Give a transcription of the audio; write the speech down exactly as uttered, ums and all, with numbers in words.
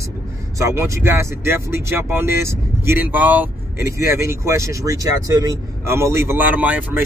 So I want you guys to definitely jump on this, get involved, and if you have any questions, reach out to me. I'm gonna leave a lot of my information.